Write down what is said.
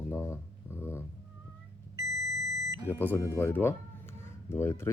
На діапазоні 2,2, 2,3.